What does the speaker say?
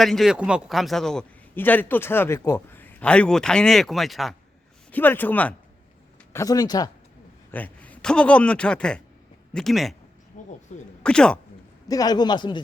인정에 고맙고 감사하고 이 자리 또 찾아뵙고 아이고 당연히 그만 차 휘발유 차구만. 가솔린 차. 그래. 터보가 없는 차 같아 느낌에. 터보가 없어 얘는. 그쵸? 내가 알고 말씀드리.